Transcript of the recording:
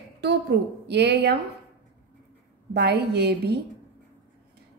To prove AM by AB.